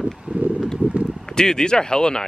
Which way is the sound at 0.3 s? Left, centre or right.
Right.